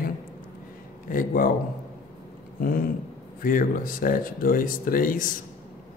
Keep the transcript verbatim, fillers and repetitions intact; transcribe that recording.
É igual a um vírgula sete dois três.